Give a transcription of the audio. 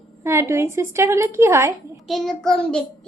হ্যাঁ, twin sister হলে কি হয়? কিরকম দেখতে।